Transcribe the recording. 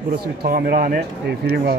Burası bir tamirhane, film.